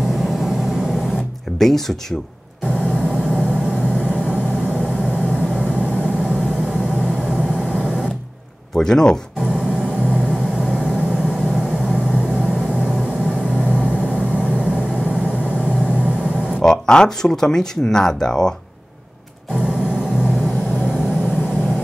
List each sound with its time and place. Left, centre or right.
0.0 s vehicle: centre
1.6 s speech: centre
2.6 s vehicle: centre
6.6 s a sound: centre
8.7 s speech: centre
9.4 s vehicle: centre
16.8 s speech: centre
19.5 s music: centre
20.8 s vehicle: left